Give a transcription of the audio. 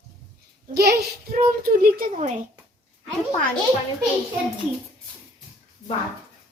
Guest room चुलीच्या जवळ आहे आणि एक स्पेशल चीज. बाथ.